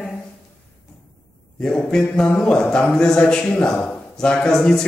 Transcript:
Je opět na nule, tam, kde začínal. Zákazníci.